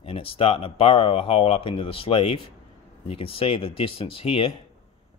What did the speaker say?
And it's starting to burrow a hole up into the sleeve. And you can see the distance here.